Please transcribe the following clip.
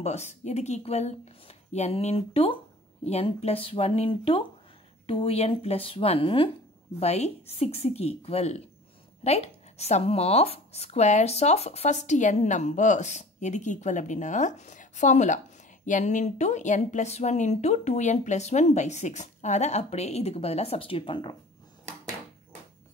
Numbers எதுக்கு equal? N into n plus 1 into 2n plus 1 by 6க்கு equal, right? Sum of squares of first n numbers எதுக்கு equal அப்படின்னா formula n into n plus 1 into 2n plus 1 by 6. அதை அப்படியே இதுக்கு பதிலாக substitute பண்ணுறோம்.